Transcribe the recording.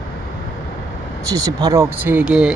78억 세계.